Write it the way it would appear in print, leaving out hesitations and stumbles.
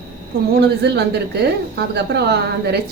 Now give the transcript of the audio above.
இப்போ 3 விசில் வந்திருக்கு. அதுக்கப்புறம் அந்த